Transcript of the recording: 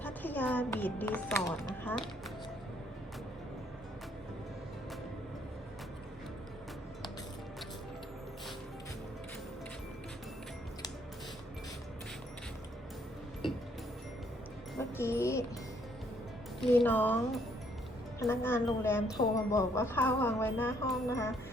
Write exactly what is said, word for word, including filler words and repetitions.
พัทยาบีชรีสอร์ทนะคะ เมื่อกี้ มีน้อง พนักงานโรงแรมโทรมาบอกว่าข้าววางไว้หน้าห้องนะคะ